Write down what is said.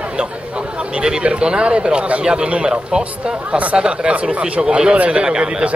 No, mi devi perdonare, però ho cambiato il numero apposta, passato attraverso l'ufficio comunicazione della Camera.